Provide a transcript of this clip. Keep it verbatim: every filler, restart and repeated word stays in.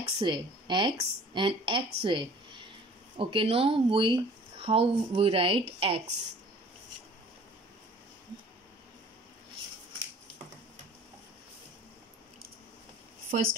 X-ray, X and X-ray. Okay, now we how we write X. First.